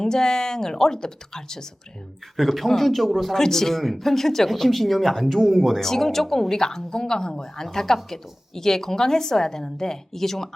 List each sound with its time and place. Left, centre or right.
0.0 s a woman's voice: left
2.3 s a man's voice: centre
3.3 s speech: centre